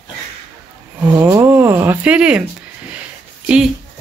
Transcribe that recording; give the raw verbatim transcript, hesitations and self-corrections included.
Oo, aferin. İ.